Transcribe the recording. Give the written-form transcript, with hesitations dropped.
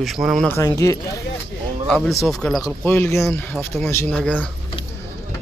Mana bunaqangi облицовка lar qilib qo'yilgan avtomashinaga.